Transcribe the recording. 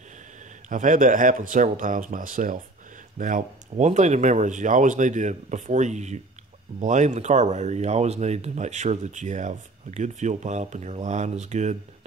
I've had that happen several times myself. Now, one thing to remember is you always need to, before you blame the carburetor, you always need to make sure that you have a good fuel pump and your line is good.